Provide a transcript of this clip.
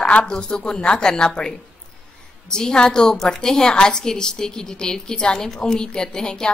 आप दोस्तों को ना करना पड़े। जी हाँ, तो बढ़ते हैं आज के रिश्ते की डिटेल की जानिब। उम्मीद करते हैं कि।